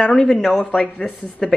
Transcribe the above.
I don't even know if like this is the